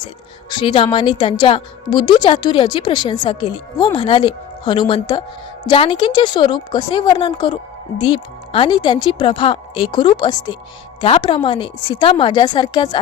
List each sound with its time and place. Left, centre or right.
0.5 s a woman's voice: left